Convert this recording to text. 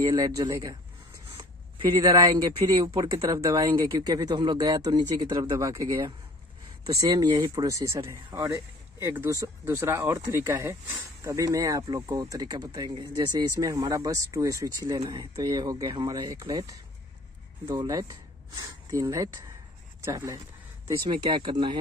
ये लाइट जलेगा। फिर इधर आएंगे, फिर ये ऊपर की तरफ दबाएंगे, क्योंकि अभी तो हम लोग गया तो नीचे की तरफ दबा के गया। तो सेम यही प्रोसेसर है। और एक दूसरा और तरीका है, तभी मैं आप लोग को वो तरीका बताएंगे। जैसे इसमें हमारा बस 2 स्विच ही लेना है, तो ये हो गया हमारा एक light, 2 light, 3 light, 4 light. तो इसमें क्या करना है,